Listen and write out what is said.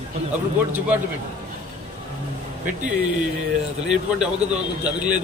అప్పుడు కోర్టు చిపాటు పెట్టి అసలు ఎటువంటి అవకతవకలు జరగలేదు.